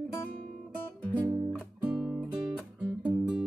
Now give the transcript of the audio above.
(no speech)